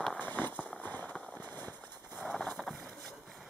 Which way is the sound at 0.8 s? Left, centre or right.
Left.